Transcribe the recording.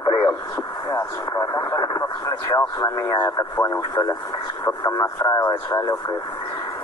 Прием. Ясненько. Там то ли кто-то включался на меня, я так понял, что ли. Кто-то там настраивается, алёкает.